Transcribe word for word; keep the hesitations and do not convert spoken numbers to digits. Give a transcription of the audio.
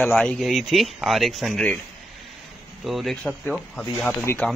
लाई गई थी are x hundred. तो देख सकते हो अभी यहाँ पे भी काम।